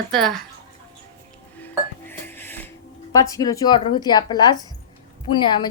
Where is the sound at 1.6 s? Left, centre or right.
Centre.